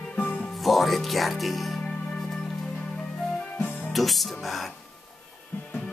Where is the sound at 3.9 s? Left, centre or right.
Centre.